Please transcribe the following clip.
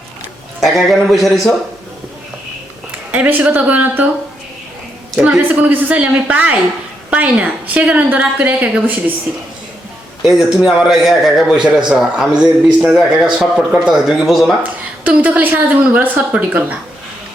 একা কেন বসে রইছো? এই বেশি কথা কই না তো। তোমার কাছে কোনো কিছু চাইলে আমি পাই পাই না, সে কারণে তো রাগ করে একা একা বসে দিচ্ছি। এই যে তুমি আমার রেখে একা একা বসে রয়েছো, আমি যে বিছনা যে একা একা ছটফট করতেছি তুমি কি বোঝো না? তুমি তো খালি সারা জীবন বড় ছটপটি করলা।